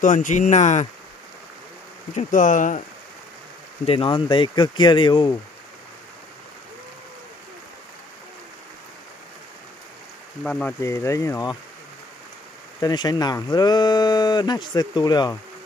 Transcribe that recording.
Tuần chín na chúng tôi để nó để cơ kia liu bạn nó chỉ đấy nó cho nên sánh nàng rất nát sẽ tu rồi.